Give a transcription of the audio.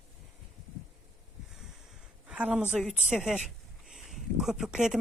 Halımızı 3 sefer köpükledim.